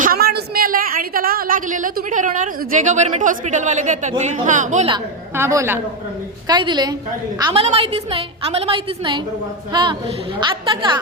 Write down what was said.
हा माणूस मेलाय आणि त्याला लागलेलं तुम्ही ठरवणार जे गव्हर्नमेंट हॉस्पिटलवाले देतात ते. हा बोला, हा बोला, काय दिले? आम्हाला माहितीच नाही, आम्हाला माहितीच नाही. हा, आत्ता का?